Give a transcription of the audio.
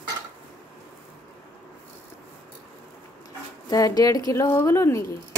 तो 1.5 किलो हो गलो नी।